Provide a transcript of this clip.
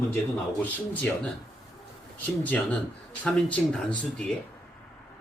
문제도 나오고 심지어는 3인칭 단수 뒤에.